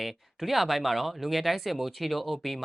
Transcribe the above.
ဒုတိယပိုင်းမှာတော့လူငယ်တိုက်စစ်မှူးချီတိုအိုပီ။